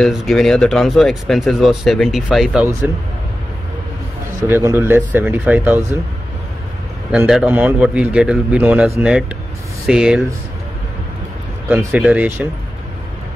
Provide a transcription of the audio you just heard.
Is given here. The transfer expenses was 75,000, so we are going to less 75,000, and that amount what we'll get will be known as net sales consideration.